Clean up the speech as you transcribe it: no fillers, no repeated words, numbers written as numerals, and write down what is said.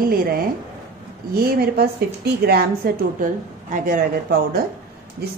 ले रहे हैं। ये मेरे पास 50 ग्राम्स है टोटल अगर अगर पाउडर।